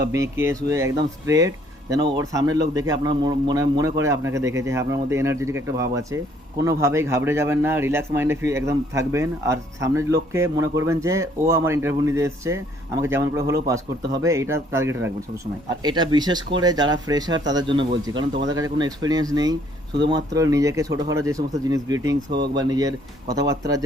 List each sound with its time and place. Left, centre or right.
0.1 s speech: centre